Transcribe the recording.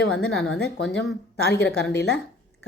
வந்து நான் வந்து கொஞ்சம் தாளிக்கிற கரண்டியில்.